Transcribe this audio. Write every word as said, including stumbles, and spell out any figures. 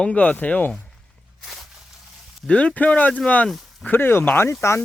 것 같아요. 늘 표현하지만 그래요. 많이 딴.